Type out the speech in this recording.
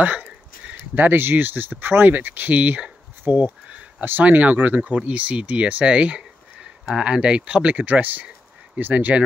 That is used as the private key for a signing algorithm called ECDSA, and a public address is then